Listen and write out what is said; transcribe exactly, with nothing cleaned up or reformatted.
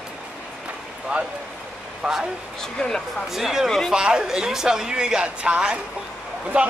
Five? Five? So you get enough five. So you get a five and you tell me you ain't got time? What time?